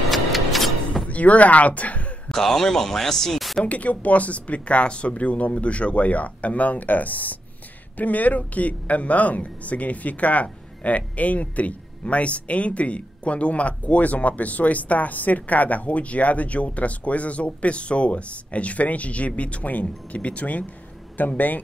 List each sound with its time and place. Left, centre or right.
0.1 s music: centre
1.0 s speech: left
2.2 s speech: centre
3.6 s a man's voice: left